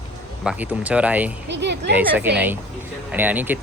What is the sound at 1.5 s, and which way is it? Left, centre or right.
Speech, right.